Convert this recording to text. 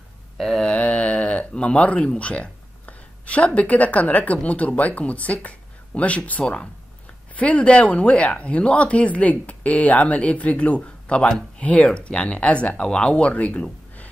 ممر المشاة. شاب كده كان راكب motorbike، موتوسيكل، وماشي بسرعة. Fell down، وقع. He نقط his leg. إيه عمل إيه في رجله؟ طبعا hurt، يعني اذى أو عور رجله.